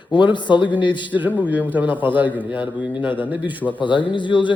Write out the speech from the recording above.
Umarım salı günü yetiştiririm. Bu videoyu muhtemelen pazar günü. Yani bugün günlerden de 1 Şubat pazar günü izliyor olacak.